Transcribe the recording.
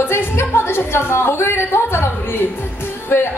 어제 충격 받으셨잖아. 목요일에 또 하잖아 우리. 왜?